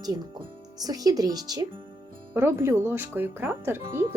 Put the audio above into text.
Стінку. Сухі дріжджі. Роблю ложкою кратер і